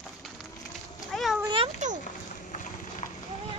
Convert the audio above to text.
Ayah, punya tu.